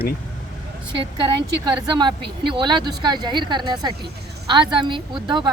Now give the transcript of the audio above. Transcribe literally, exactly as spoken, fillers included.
शेतकऱ्यांची कर्जमाफी आणि ओला दुष्काळ जाहीर करण्यासाठी आज आम्ही उद्धव.